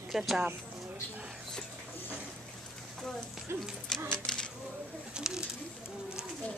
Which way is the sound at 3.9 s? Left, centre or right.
Centre.